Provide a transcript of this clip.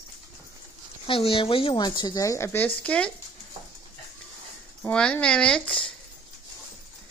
Hi, Leah. What do you want today? A biscuit? 1 minute.